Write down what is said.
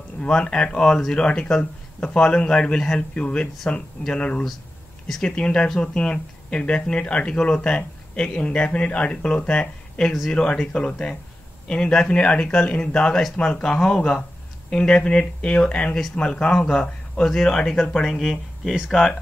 One at all, zero article. The following guide will help you with some general rules. इसके तीन types होती हैं, एक definite article होता है, एक इनडेफिनेट आर्टिकल होता है, एक ज़ीरो आर्टिकल होता है। यानी डेफिनेट आर्टिकल यानी दा का इस्तेमाल कहाँ होगा, इनडेफिनेट ए और एन का इस्तेमाल कहाँ होगा, और ज़ीरो आर्टिकल पढ़ेंगे कि इसका।